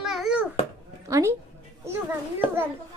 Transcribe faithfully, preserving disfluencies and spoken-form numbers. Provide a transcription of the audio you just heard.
अनि? लुगा लुगा।